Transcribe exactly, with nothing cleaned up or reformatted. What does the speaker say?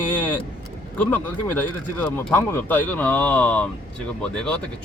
금방 꺾입니다. 이거 지금 뭐 방법이 없다. 이거는 지금 뭐 내가 어떻게.